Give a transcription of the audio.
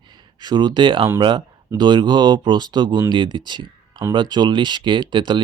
শুরুতে আমরা দৈর্ঘ্য ও প্রস্থ গুণ দিয়ে দিচ্ছি। আমরা 40কে 43।